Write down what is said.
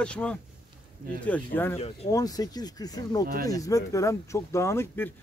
Mı? İhtiyaç. Yani 18 küsür noktada hizmet veren çok dağınık bir